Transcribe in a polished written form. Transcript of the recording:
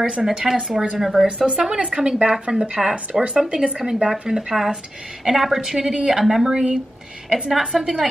And the Ten of Swords in reverse. So someone is coming back from the past, or something is coming back from the past, an opportunity, a memory. It's not something that